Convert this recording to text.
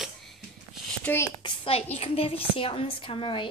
streaks, like you can barely see it on this camera, right?